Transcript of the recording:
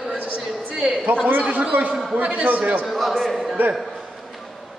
보여주실지 더 보여주실 거 있으면 보여주셔도 돼요. 좋을 것 같습니다. 네.